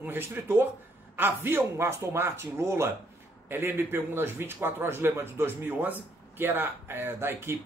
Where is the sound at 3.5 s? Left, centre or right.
Right.